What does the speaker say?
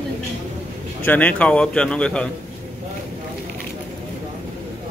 चने खाओ आप चनों के साथ।